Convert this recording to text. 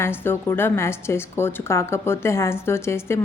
హ్యాండ్స్తో కూడా మ్యాష్ చేసుకోవచ్చు. కాకపోతే హ్యాండ్స్తో చేస్తే.